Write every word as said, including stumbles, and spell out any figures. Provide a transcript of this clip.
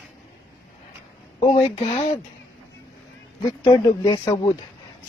Oh my God! Victor Nobleza Wood.